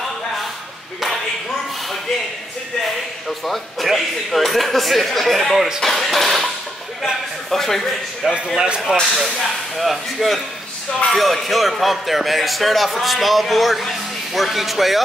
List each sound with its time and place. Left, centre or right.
3.3 s speech: centre
7.5 s speech: centre
8.5 s speech: right
9.8 s speech: centre